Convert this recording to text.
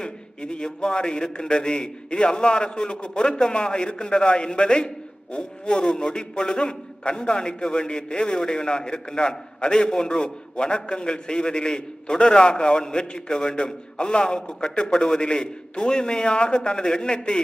இது எவ்வாறு இருக்கின்றது, இது அல்லாஹ் ரசூலுக்கு பொருத்தமாக இருக்கின்றதா என்பதை ஒவ்வொரு நொடிப்பொழுதும் கண்காணிக்க வேண்டிய தேவையுடையவனாக இருக்கின்றான். அதே போன்று வணக்கங்கள் செய்வதிலே தொடராக அவன் முயற்சிக்க வேண்டும். அல்லாஹுக்கு கட்டுப்படுவதிலே தூய்மையாக தனது எண்ணத்தை